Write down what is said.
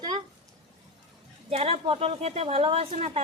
যারা পটল খেতে ভালোবাসে না।